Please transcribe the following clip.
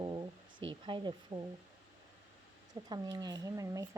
สีไพ่ The Fool จะทำยังไงให้มันไม่